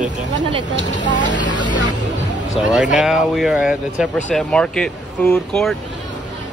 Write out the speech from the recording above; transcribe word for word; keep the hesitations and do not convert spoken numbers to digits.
One hundred thirty-five. So right now we are at the Thepprasit Market food court.